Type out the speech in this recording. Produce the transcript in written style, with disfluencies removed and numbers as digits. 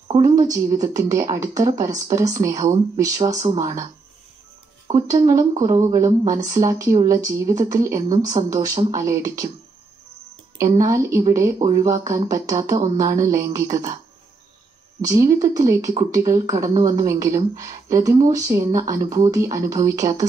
കുടുംബജീവിതത്തിന്റെ അടിത്തറ പരസ്പര സ്നേഹവും വിശ്വാസവുമാണ്. കുറ്റങ്ങളും കുറവുകളും മനസ്സിലാക്കിയുള്ള ജീവിതത്തിൽ എന്നും സന്തോഷം അലയടിക്കും. എന്നാൽ ഇവിടെ ഒഴിവാക്കാൻ പറ്റാത്ത ഒന്നാണ് ലൈംഗികത. ജീവിതത്തിലേക്ക് കുട്ടികൾ കടന്നുവന്നുവെങ്കിലും രതിമൂർച്ഛയെന്ന അനുഭൂതി അനുഭവിക്കാത്ത.